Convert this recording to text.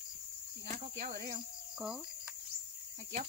Chị Nga có kéo ở đây không? Có. Hay kéo.